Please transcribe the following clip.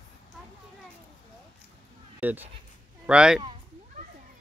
How did you learn English? Right?